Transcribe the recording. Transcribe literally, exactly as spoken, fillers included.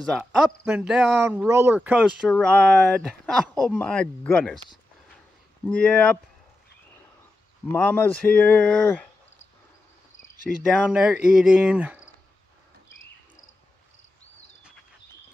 Is a up and down roller coaster ride. Oh my goodness. Yep. Mama's here. She's down there eating.